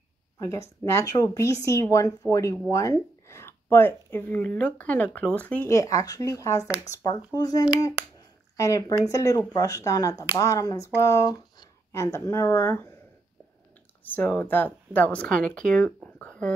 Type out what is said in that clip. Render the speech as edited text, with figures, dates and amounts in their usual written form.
I guess natural BC141. But if you look kind of closely, it actually has like sparkles in it. And it brings a little brush down at the bottom as well. And the mirror. So that was kind of cute.